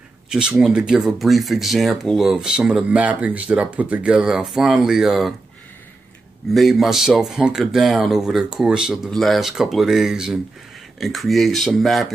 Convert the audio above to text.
Just wanted to give a brief example of some of the mappings that I put together. I finally made myself hunker down over the course of the last couple of days and create some mappings.